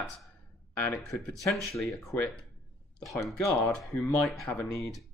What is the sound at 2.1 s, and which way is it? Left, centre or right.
Speech, left.